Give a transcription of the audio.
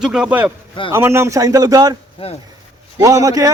যুগ্ম আহ্বায়ক। আমার নাম শাহিন তালুকদার। ও আমাকে।